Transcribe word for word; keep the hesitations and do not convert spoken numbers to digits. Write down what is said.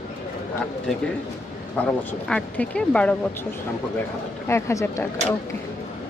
আট থেকে বারো বছর। আট থেকে বারো বছর। দাম পড়বে এক হাজার টাকা। এক হাজার টাকা, ওকে।